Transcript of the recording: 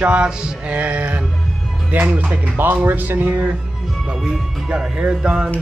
Shots, and Danny was taking bong rips in here, but we got our hair done.